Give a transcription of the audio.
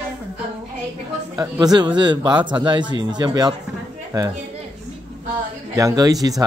不是不是，把它缠在一起，你先不要，哎，两个一起缠。